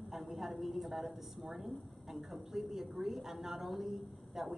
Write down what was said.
And we had a meeting about it this morning and completely agree. And not only that we